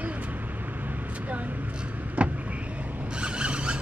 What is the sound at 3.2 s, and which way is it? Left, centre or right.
Zipper, right.